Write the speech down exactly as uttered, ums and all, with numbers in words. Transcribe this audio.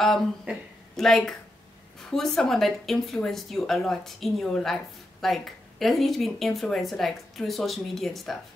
Um, like, who's someone that influenced you a lot in your life? Like, it doesn't need to be an influencer, like through social media and stuff.